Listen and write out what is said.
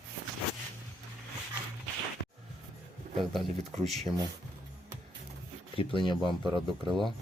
Так, далі відкручуємо кріплення бампера до крила.